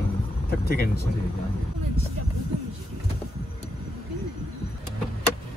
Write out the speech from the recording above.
Taptic 엔진. 진짜.